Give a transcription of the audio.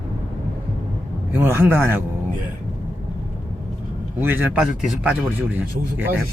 이거 황당하냐고. 예. 우회전에 빠질 때 있으면 빠져버리지 우리는. 예, 저기서 빠지시.